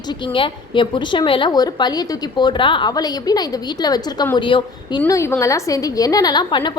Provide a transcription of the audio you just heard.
இருக்கீங்க? என் புருஷன் மேலே ஒரு பழியை தூக்கி போடுறா. அவளை எப்படி நான் இந்த வீட்டில் வச்சிருக்க முடியும்? இன்னும் இவங்கெல்லாம் சேர்ந்து என்னென்னலாம் பண்ண.